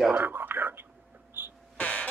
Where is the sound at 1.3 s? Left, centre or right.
Right.